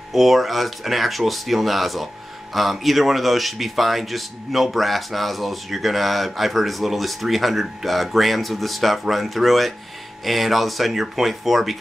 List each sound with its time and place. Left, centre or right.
0.1 s speech: centre